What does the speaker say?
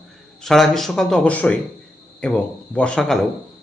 সারা গ্রীষ্মকাল তো অবশ্যই এবং বর্ষাকালেও।